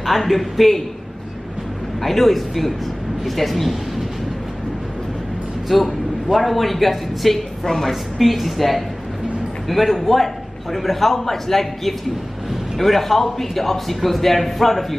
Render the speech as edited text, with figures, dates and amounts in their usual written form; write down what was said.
Underpaid. I know it's feels. It's that's me. So what I want you guys to take from my speech is that no matter what, no matter how much life gives you, no matter how big the obstacles there in front of you,